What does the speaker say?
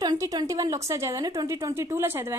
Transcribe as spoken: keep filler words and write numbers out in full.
Twenty twenty వన్లో ఒకసారి చదివాను, ట్వంటీ ట్వంటీ టూలో చదివాను.